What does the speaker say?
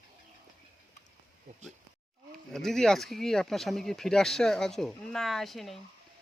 দিদি, আজকে কি আপনার স্বামী কি ফিরে আসছে আজও? না, আসে নেই।